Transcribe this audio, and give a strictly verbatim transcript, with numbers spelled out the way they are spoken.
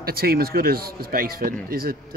A team as good as, as Basford mm. is a,